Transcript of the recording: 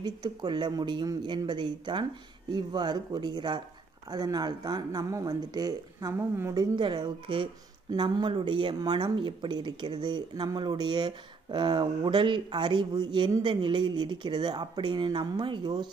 விடுவித்து கொள்ள முடியும் என்பதைத்தான் இவ்வாறு கூறுகிறார். அதனால்தான் நம்ம வந்துட்டு நம்ம முடிந்த அளவுக்கு நம்மளுடைய மனம் எப்படி இருக்கிறது, நம்மளுடைய உடல் அறிவு எந்த நிலையில் இருக்கிறது அப்படின்னு நம்ம.